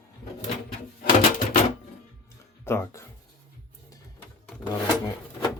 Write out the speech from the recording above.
Так. Зараз ми.